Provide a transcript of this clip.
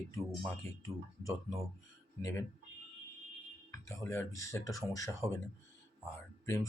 একটু মাকে একটু যত্ন নেবেন, তাহলে আর বিশেষ একটা সমস্যা হবে না। আর প্রেম।